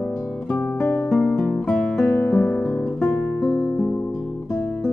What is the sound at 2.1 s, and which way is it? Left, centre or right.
Music, centre.